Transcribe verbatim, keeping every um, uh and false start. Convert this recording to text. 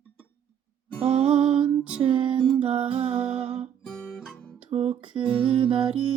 언젠가 또 그날이.